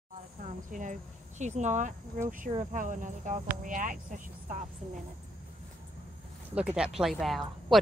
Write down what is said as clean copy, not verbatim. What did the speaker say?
A lot of times, you know, she's not real sure of how another dog will react, so she stops a minute. Look at that play bow. What